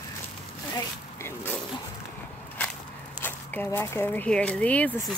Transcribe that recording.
All right, and we'll go back over here to these. This is